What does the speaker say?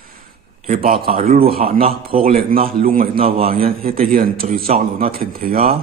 Hei bakah rilru hahna, phawk lehna, lungngaihna avang hian hete hian chaw ei chak lohna a thlen thei a.